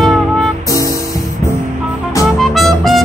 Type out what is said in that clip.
(no speech)